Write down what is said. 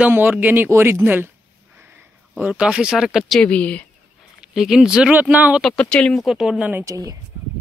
एकदम organic original. और काफ़ी सारे कच्चे भी है, लेकिन ज़रूरत ना हो तो कच्चे नींबू को तोड़ना नहीं चाहिए।